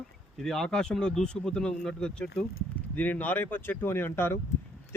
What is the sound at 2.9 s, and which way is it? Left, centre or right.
Speech, left.